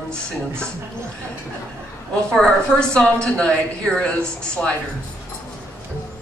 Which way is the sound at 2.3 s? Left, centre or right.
Centre.